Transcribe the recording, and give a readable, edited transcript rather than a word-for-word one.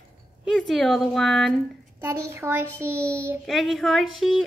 Here's the other one. Daddy Horsey. Daddy Horsey.